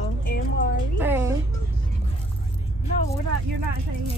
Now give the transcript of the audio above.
And Mari. Hey. No, we're not. You're not saying.